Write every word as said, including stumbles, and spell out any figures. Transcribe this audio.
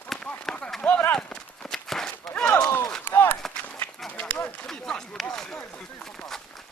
Povrat! Još!